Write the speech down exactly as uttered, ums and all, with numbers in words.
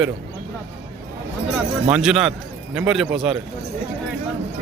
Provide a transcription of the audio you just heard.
పేరు మంజునాథ్. నెంబర్ చెప్పు సార్.